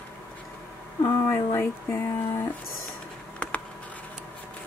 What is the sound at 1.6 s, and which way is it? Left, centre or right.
Speech, left.